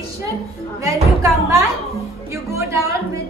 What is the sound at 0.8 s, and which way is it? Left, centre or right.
A woman's voice, centre.